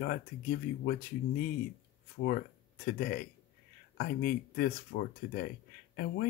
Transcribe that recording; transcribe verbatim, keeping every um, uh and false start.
God to give you what you need for today. I need this for today. And wait.